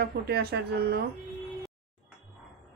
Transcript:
ফুটে আসার জন্য।